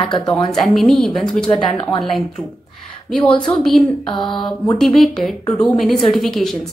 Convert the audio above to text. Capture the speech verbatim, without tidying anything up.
Hackathons and many events which were done online through. We've also been uh, motivated to do many certifications.